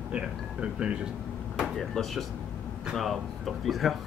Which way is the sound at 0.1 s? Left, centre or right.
Centre.